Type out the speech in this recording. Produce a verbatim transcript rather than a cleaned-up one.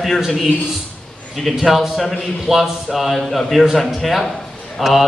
Beers and Eats. You can tell seventy plus uh, uh, beers on tap. Uh,